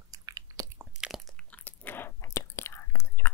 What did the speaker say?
Ve çok iyi arkadaş.